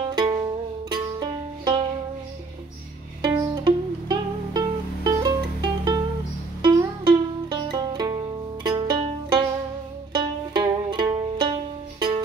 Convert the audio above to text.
(no speech)